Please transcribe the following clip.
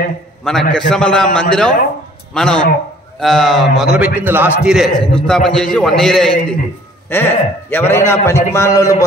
మన కృష్ణ బలరామ మందిరం మనం మొదలుపెట్టింది లాస్ట్ ఇయరే, శంకుస్థాపన చేసి 1 ఇయరే అయింది. ఎవరైనా పనికి మాలిన.